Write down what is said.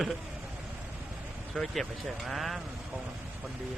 ช่วยเก็บไปเฉยมั้งคงคนดี